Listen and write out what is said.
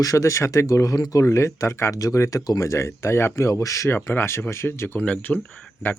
ঔষধের সাথে গ্রহণ করলে তার কার্যকারিতা কমে যায়। তাই আপনি অবশ্যই আপনার আশেপাশে যে কোনো একজন ডাক্তার।